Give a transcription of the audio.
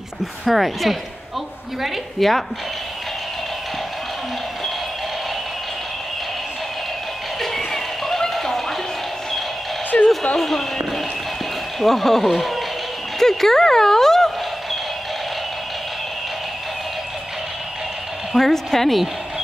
All right. So. Okay. Oh, you ready? Yep. Oh my gosh. She's a bow already. Whoa. Good girl. Where's Penny?